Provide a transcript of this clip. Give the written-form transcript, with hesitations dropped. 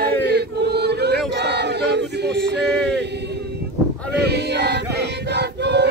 Deus está cuidando de você. Aleluia.